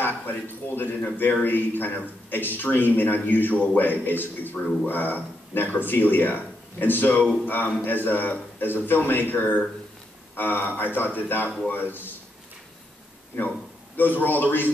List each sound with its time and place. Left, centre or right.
0.0 s speech: left
13.9 s speech: left